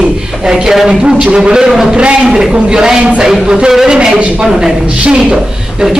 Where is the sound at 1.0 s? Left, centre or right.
Right.